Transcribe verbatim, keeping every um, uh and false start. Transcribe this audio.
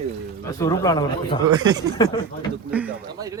स्वरूप.